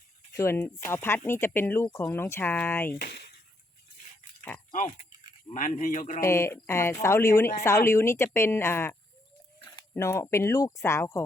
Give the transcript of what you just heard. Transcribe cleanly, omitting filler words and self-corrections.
ส่วนสาวพัดนี่จะเป็นลูกของน้องชาย เอ้า มันให้ยกรอง แต่สาวหลิวนี่จะเป็น น้องเป็นลูกสาวของ